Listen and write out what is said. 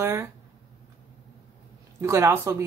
You could also be